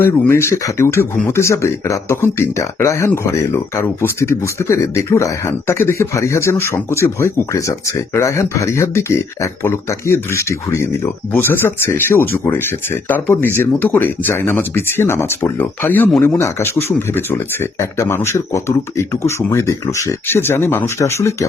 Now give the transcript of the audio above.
রুমে এসে খাটে উঠে ঘুমোতে যাবে, রাত তখন 3টা। রায়হান ঘরে এলো। কারো উপস্থিতি বুঝতে পেরে দেখলো রায়হান। তাকে দেখে ফারিহা যেন সংকোচে ভয়ে কুকড়ে যাচ্ছে। রায়হান ফারিহার দিকে এক পলক তাকিয়ে দৃষ্টি ঘুরিয়ে নিল। বোঝা যাচ্ছে সে অজু করে এসেছে। তারপর নিজের মতো করে জায়নামাজ বিছিয়ে নামাজ পড়ল। ফারিহা মনে মনে আকাশ কুসুম ভেবে চলেছে, একটা মানুষের কতরূপ এইটুকু সময়ে দেখলো সে। সে জানে মানুষটা আসলে কেমন।